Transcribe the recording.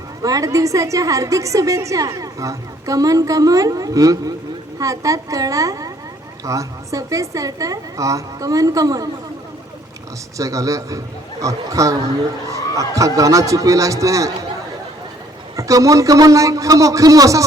वाढदिवसाच्या हार्दिक शुभेच्छा. हा. कमन कमन. हातात कडा. हा. सफेद शर्ट. हा. कमन कमन. असं काले अख्खा अख्खा गाणा चुकवेला असतो. हे कमोन कमोन नाही, खमो खमो असा.